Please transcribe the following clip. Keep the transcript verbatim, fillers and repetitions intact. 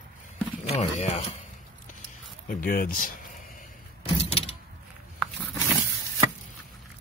Oh yeah, the goods.